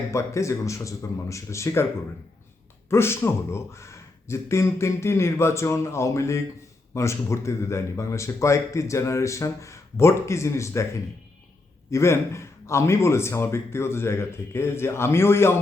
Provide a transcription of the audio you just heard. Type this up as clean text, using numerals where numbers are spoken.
বাক্যে যে কোনো সচেতন মানুষ এটা স্বীকার করবেন। প্রশ্ন হলো যে তিনটি নির্বাচন আওয়ামী লীগ মানুষকে ভোট দিতে দেয়নি, বাংলাদেশে কয়েকটি জেনারেশন ভোট কি জিনিস দেখেনি। ইভেন আমি বলেছি আমার ব্যক্তিগত জায়গা থেকে যে আমি ওই আওয়ামী